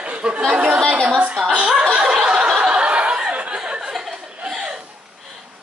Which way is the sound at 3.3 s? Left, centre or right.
Right.